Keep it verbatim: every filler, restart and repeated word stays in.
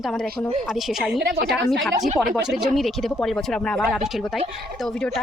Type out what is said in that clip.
আমাদের এখনো আবির শেষ হয়নি, এটা আমি ভাবছি পরের বছরের জন্যই রেখে দেবো, পরের বছর আমরা আবার আবির খেলবো। তাই তো ভিডিওটা।